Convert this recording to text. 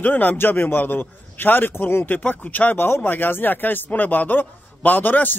Донен, ҳамҷа биём, бародаро. Шаҳри Қурғонтепа, кӯчаи Баҳор, магазини акаи Сипоне, бародаро. Бародаро.